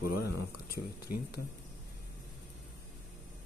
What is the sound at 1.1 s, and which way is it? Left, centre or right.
Speech, left.